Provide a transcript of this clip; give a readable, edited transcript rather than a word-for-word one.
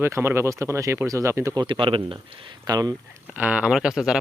খামার ব্যবস্থাপনা সেই পরিচর্যা আপনি তো করতে পারবেন না। কারণ আমার কাছে যারা